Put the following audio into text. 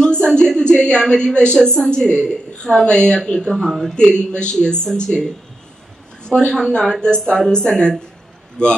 समझे तुझे या मेरी वहशत समझे, ख़ामे अक्ल कहाँ तेरी मशीयत समझे। और हम ना दस्तारो सनद।